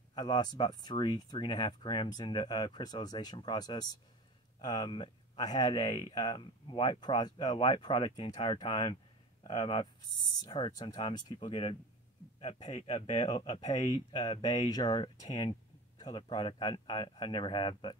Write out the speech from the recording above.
I lost about 3.5 grams in the crystallization process. I had a white product the entire time. I've heard sometimes people get a beige or a tan color product. I never have, but.